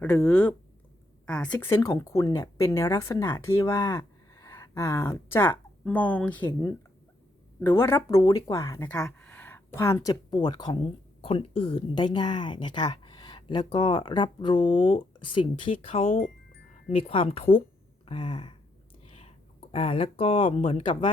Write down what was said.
หรือ sixth sense ของคุณเนี่ยเป็นในลักษณะที่ว่า จะมองเห็น หรือว่ารับรู้ดีกว่านะคะ ความเจ็บปวดของคนอื่นได้ง่ายนะคะ แล้วก็รับรู้สิ่งที่เขา มีความทุกข์ แล้วก็เหมือนกับว่า